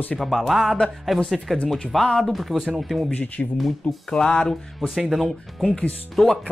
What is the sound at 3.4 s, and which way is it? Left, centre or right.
Speech, left.